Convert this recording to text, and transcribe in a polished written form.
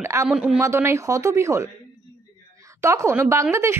এমন উন্মাদনায় হতবিহ্বল, তখন বাংলাদেশ।